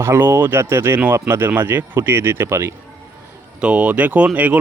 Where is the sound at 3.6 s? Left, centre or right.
Centre.